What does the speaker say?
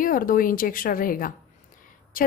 और 2 inch extra रहेगा।